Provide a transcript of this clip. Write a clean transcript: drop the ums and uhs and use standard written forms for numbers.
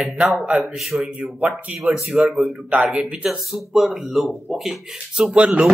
And now I will be showing you what keywords you are going to target, which are super low. Okay, super low.